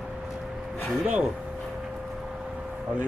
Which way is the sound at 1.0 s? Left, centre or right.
Centre.